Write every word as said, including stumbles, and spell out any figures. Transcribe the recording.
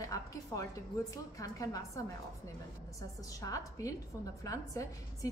Eine abgefaulte Wurzel kann kein Wasser mehr aufnehmen. Das heißt, das Schadbild von der Pflanze sieht